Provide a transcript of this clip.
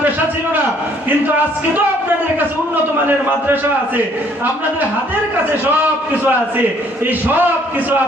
মাদ্রাসা ছিল না, কিন্তু আজকে তো আপনাদের কাছে উন্নত মানের মাদ্রাসা আছে, আপনাদের হাতের কাছে সব কিছু আছে। এই সব কিছু।